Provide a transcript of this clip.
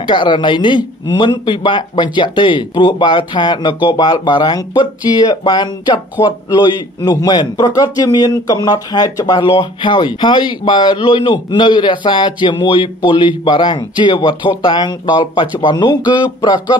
ករណីនេះមិនពិបាកបញ្ជាក់ទេ ព្រោះបើថានគរបាលបារាំងពិតជាបានចាប់ឃាត់លុយនោះមែន ប្រកាសជាមានកំណត់ហេតុច្បាស់លាស់ហើយ ហើយបើលុយនោះនៅរក្សាជាមួយប៉ូលីសបារាំងជាវត្ថុតាងដល់បច្ចុប្បន្ននោះ គឺប្រាកដ។